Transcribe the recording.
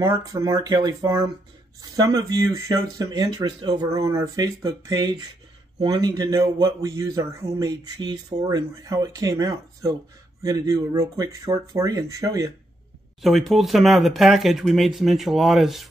Mark from Markeli Farm. Some of you showed some interest over on our Facebook page wanting to know what we use our homemade cheese for and how it came out. So we're going to do a real quick short for you and show you. So we pulled some out of the package. We made some enchiladas.